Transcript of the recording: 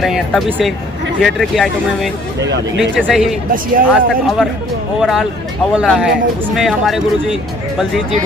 रहे हैं, तभी से थिएटर की आइटमों में नीचे से ही आज तक ओवरऑल अव्वल रहा है। उसमें हमारे गुरुजी बलजीत जी।